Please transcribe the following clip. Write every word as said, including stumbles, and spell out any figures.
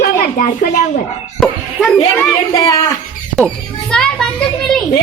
ઝાડખો લેવું. એક મિનિટ દયા. સર, બંદૂક મિલી.